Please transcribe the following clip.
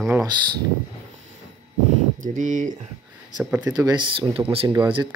Ngelos. Jadi seperti itu guys untuk mesin Dualjet.